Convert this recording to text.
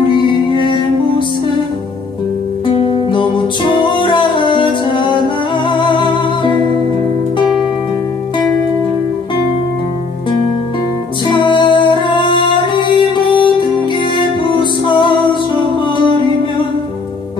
우리의 모습 너무 초라하잖아. 차라리 모든 게 부서져 버리면.